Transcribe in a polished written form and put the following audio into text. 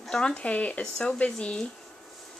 Dante is so busy.